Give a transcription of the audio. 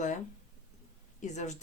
І завжди.